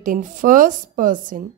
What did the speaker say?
In first person.